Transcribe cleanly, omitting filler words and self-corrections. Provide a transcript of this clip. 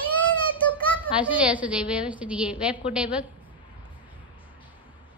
असू दे, असू दे, व्यवस्थित घे. वॅप कुठे आहे बघ.